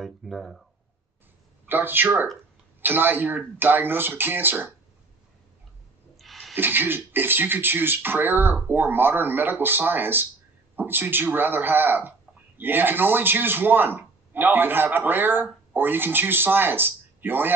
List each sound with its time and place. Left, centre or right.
0.0 s speech: centre
1.7 s speech: right
6.1 s rub: centre
6.5 s speech: right